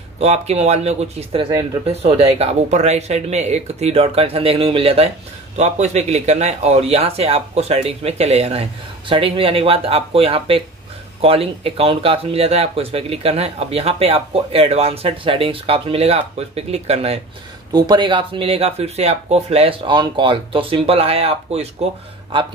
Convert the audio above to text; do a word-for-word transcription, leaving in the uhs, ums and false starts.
तो आपके मोबाइल में कुछ इस तरह से इंटरफेस हो जाएगा। अब ऊपर राइट साइड में एक थ्री डॉट का निशान देखने को मिल जाता है, तो आपको इस पर क्लिक करना है और यहाँ से आपको सेटिंग्स में चले जाना है। सेटिंग्स में जाने के बाद आपको यहाँ पे कॉलिंग अकाउंट का ऑप्शन मिल जाता है, आपको इस पर क्लिक करना है। अब यहाँ पे आपको एडवांस्ड सेटिंग्स का ऑप्शन मिलेगा, आपको इस पर क्लिक करना है। तो ऊपर एक ऑप्शन मिलेगा फिर से आपको flash on call. तो सिंपल है, आपको इसको आपके।